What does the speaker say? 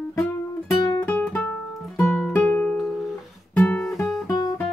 (no speech)